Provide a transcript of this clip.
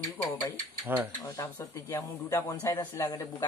বুলিও ক'ব পাৰি। তাৰপিছত তেতিয়া মোৰ দুটা পঞ্চায়ত আছিলে আগতে, বোকা।